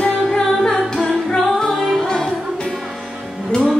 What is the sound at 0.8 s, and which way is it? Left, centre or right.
Music, centre.